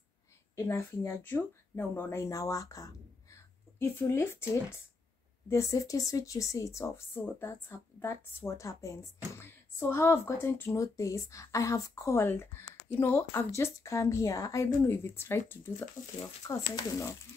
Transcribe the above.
Inafinya juu na unaona inawaka. If you lift it, the safety switch, you see it's off. So that's what happens. So how I've gotten to know this, I have called, you know, I've just come here. I don't know if it's right to do that. Okay, of course, I don't know.